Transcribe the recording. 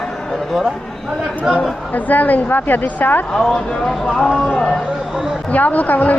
Зелень 2,50. Яблука вони.